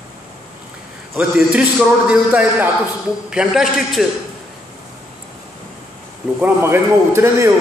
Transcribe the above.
હવે 33 કરોડ દેવતા એટલે આ તો બહુ ફેન્ટાસ્ટિક છે, લોકોના મગજમાં ઉતરે નહીં એવું.